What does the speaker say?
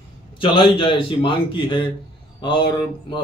चलाई जाए, ऐसी मांग की है। और।